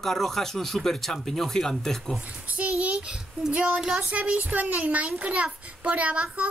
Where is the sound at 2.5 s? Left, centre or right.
Right; by 4.0 s centre.